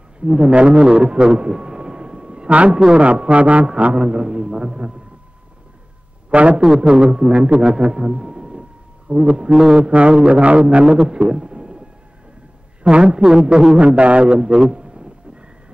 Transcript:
இந்த நிலைமையில இருக்கிறதுக்கு சாந்தியோட அப்பா தான் காரணங்கிறத நீ மறந்துடாத. வளர்த்து விட்டவங்களுக்கு நன்றி காட்டாட்டாலும் அவங்க பிள்ளைகளுக்காக ஏதாவது நல்லதை செய்யணும். சாந்தி என் தெய்வம்டா, என் தெய்வம்.